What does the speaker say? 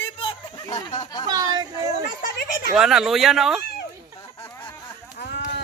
Wala, luya na oh.